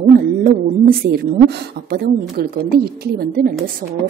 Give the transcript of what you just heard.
நல்லா ஒன்று சேரணும். அப்போ தான் உங்களுக்கு வந்து இட்லி வந்து நல்லா சாஃப்டாக.